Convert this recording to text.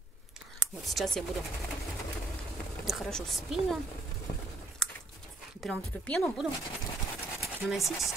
Вот сейчас я буду это хорошо в спину. Прям вот эту пену буду наносить.